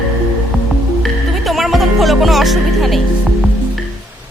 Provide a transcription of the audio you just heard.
তুমি তোমার মতন খোলো, কোনো অসুবিধা নেই।